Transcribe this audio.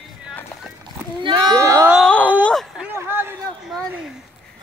No! We don't have enough money.